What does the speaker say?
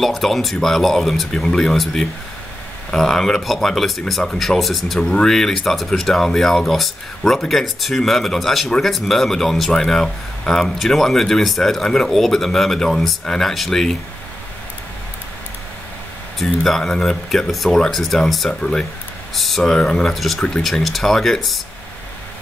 Locked onto by a lot of them, to be completely honest with you. I'm going to pop my ballistic missile control system to really start to push down the Algos. We're up against two Myrmidons. Actually, we're against Myrmidons right now. Do you know what I'm going to do instead? I'm going to orbit the Myrmidons and actually do that, and I'm going to get the Thoraxes down separately. So I'm going to have to just quickly change targets.